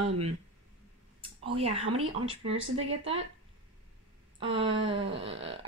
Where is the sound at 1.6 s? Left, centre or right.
Centre.